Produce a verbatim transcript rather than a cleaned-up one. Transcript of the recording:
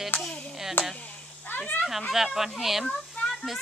And uh, this comes up on him. This